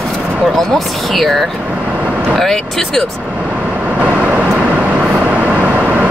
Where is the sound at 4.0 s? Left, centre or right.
Right.